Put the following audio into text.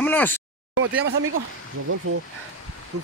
Vámonos. ¿Cómo te llamas, amigo? Rodolfo.